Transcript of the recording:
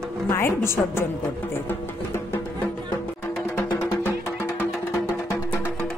মায়ের বিসর্জন করতে।